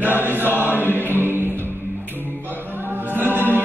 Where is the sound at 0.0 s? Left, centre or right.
Right.